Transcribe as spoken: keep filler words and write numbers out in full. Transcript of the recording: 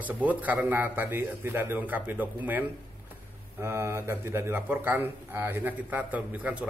Tersebut karena tadi tidak dilengkapi dokumen eh, dan tidak dilaporkan, akhirnya kita terbitkan surat.